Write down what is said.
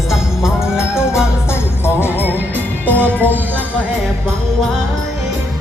สับเมาแล้วก็วางไส้คอ ตัวผมแล้วก็แอบหวังไว้